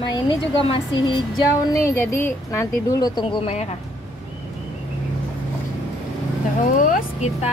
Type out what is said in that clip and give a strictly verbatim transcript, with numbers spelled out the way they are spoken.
Nah, ini juga masih hijau nih, jadi nanti dulu tunggu merah. Terus kita